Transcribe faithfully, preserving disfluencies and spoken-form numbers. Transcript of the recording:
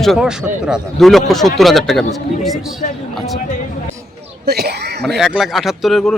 সত্তর হাজার। দুই লক্ষ সত্তর হাজার টাকা বিক্রি করছে। আচ্ছা, মানে এক লাখ আটাত্তরের গরু।